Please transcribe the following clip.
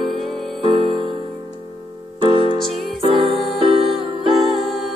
Jesus.